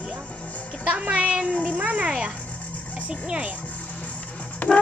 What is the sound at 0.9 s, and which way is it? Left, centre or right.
Speech, right.